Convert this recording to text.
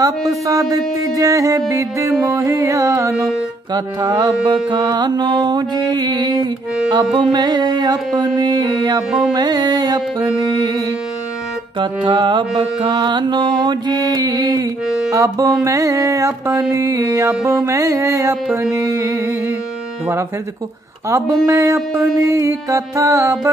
साधत जह बिध मोहि आनो कथा बखानो जी। अब मैं अपनी, अब मैं अपनी कथा बखानो जी। अब मैं अपनी, अब मैं अपनी। दोबारा फिर देखो, अब मैं अपनी कथा।